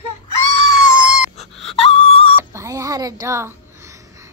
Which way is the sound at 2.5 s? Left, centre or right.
Centre.